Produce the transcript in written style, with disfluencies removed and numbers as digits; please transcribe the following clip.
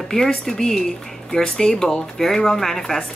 Appears to be you're stable, very well manifested.